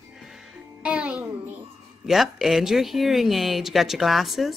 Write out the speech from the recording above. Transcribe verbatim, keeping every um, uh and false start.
Yep, and your hearing aid. You got your glasses?